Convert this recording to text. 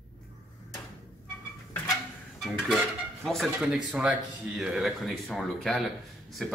Donc pour cette connexion-là, qui est la connexion locale, c'est pas